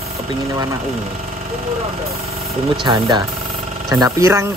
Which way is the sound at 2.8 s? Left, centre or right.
Centre.